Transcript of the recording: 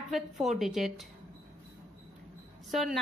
With 4 digit. So